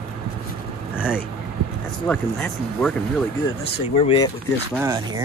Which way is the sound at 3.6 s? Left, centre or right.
Left.